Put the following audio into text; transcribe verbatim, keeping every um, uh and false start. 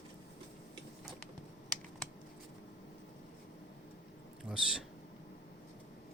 Ось.